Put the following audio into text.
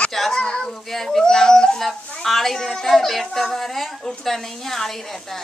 4 साल का हो गया है विकलांग, मतलब आड़े ही रहता है, बैठता बाहर है, उठता नहीं है, आड़े ही रहता है।